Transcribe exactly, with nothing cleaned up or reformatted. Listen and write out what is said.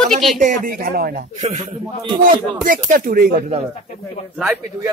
খানা হয় না, প্রত্যেকটা ট্যুরে এই ঘটনা ঘটে।